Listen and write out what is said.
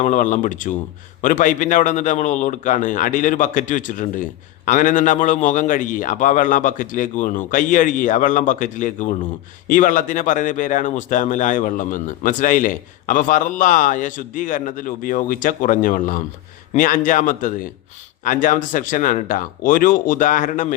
നമ്മൾ വെള്ളം പിടിച്ചു, ഒരു പൈപ്പിന്റെ അവിടെ നിന്നിട്ട് നമ്മൾ വെള്ളം കൊടുക്കുകയാണ്, അടിയിലൊരു ബക്കറ്റ് വെച്ചിട്ടുണ്ട്. അങ്ങനെ നിന്നിട്ട് നമ്മൾ മുഖം കഴുകി, അപ്പോൾ ആ വെള്ളം ആ ബക്കറ്റിലേക്ക് വീണു. കൈ കഴുകി, ആ വെള്ളം ബക്കറ്റിലേക്ക് വീണു. ഈ വെള്ളത്തിനെ പറയുന്ന പേരാണ് മുസ്താമലായ വെള്ളമെന്ന്. മനസ്സിലായില്ലേ? അപ്പോൾ ഫർളായ ശുദ്ധീകരണത്തിൽ ഉപയോഗിച്ച കുറഞ്ഞ വെള്ളം. ഇനി അഞ്ചാമത്തെ സെക്ഷനാണ് കേട്ടോ. ഒരു ഉദാഹരണം.